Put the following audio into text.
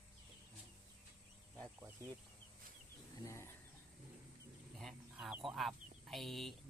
และกว่าชีวิต นะ ฮะ อาบเขาอาบไอ